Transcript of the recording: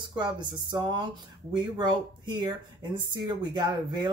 Scrub is a song we wrote here in the studio. We got it available.